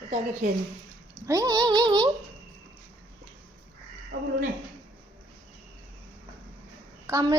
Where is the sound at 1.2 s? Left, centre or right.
Centre.